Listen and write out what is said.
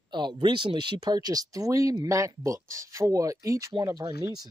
Recently, she purchased 3 MacBooks for each one of her nieces.